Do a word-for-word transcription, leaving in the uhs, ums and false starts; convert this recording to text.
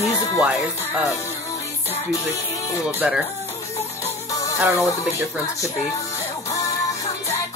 Music-wise, um, this music's a little better. I don't know what the big difference could be.